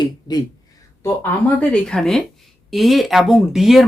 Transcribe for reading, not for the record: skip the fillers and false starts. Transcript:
D. তো আমাদের এখানে এ এবং ডি এর।